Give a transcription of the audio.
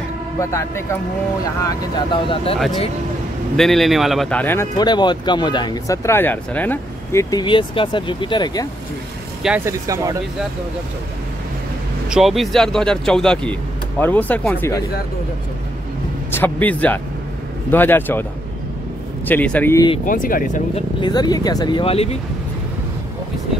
बताते कम हो, यहाँ आके ज़्यादा हो जाता है। अच्छा, देने लेने वाला बता रहे हैं ना, थोड़े बहुत कम हो जाएंगे। 17,000 सर, है ना। ये TVS का सर जुपिटर है क्या? क्या है सर इसका मॉडल? 24,000 2014। 24,000 2014 की। और वो सर कौन सी गाड़ी? 26,000 2014। 26,000 2014। चलिए सर, ये कौन सी गाड़ी है सर? उधर प्लेजर ही है क्या सर ये वाली भी? वो भी सेम।